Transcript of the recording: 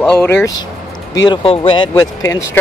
Odors, beautiful red with pinstripes.